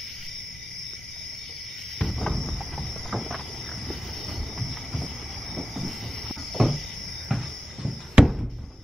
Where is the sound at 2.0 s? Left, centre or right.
Centre.